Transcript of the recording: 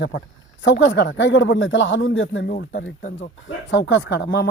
पट सावकाश काढा, काही गडबड नाही, त्याला हलवून देत नाही मी, उलटा रिटर्न जाऊन सावकाश काढा मामा.